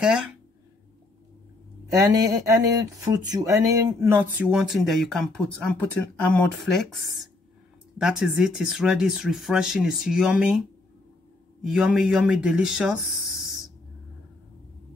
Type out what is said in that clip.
Okay. Any fruit you, any nuts you want in there, you can put. I'm putting almond flakes. That is it. It's ready. It's refreshing. It's yummy. Yummy, yummy, delicious.